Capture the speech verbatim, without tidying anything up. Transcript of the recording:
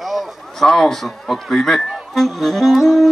Sağ olsun. Ot kıymet.